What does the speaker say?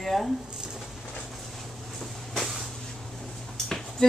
Yeah.